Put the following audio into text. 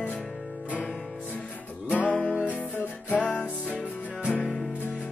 Breaks along with the passing night.